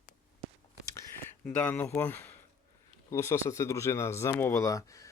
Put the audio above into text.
Даного пилососа це дружина замовила.